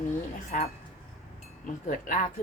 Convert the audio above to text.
นี้นะครับ มันเกิดรากขึ้น